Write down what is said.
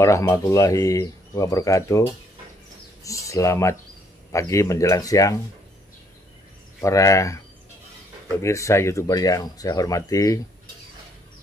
Warahmatullahi wabarakatuh. Selamat pagi menjelang siang, para pemirsa YouTuber yang saya hormati.